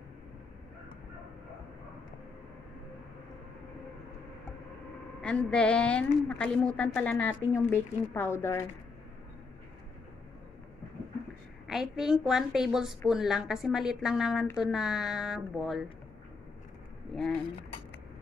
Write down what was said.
And then, nakalimutan pala natin yung baking powder. I think 1 tablespoon lang kasi maliit lang naman to na ball. Yan.